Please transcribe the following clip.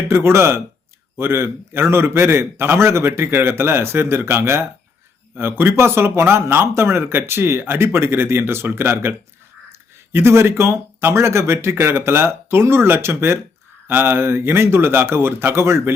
நேற்று கூட ஒரு 200 பேர் தமிழக வெற்றி கழகத்துல சேர்ந்திருக்காங்க. குறிப்பா சொல்ல போனா நாம் தமிழர் கட்சி அடிபடுகிறது என்று சொல்கிறார்கள். இதுவரைக்கும் தமிழக வெற்றி கழகத்துல 90 லட்சம் பேர் இணைந்துள்ளதாக ஒரு தகவல்.